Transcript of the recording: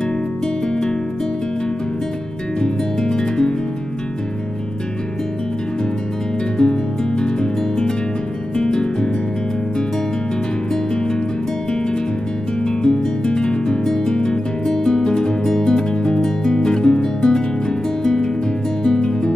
(no speech)